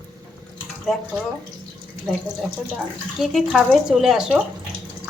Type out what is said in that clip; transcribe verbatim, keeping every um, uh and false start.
দেখো দেখো দেখো ডাল, কে কে খাবে চলে আসো।